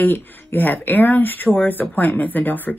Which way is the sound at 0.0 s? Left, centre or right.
Left.